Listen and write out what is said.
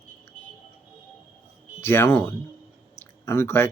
যেমন আমি কয়েক।